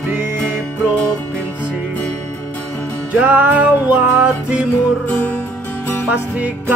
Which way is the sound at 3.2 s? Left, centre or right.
Right.